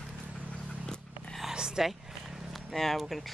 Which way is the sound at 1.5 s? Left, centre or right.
Centre.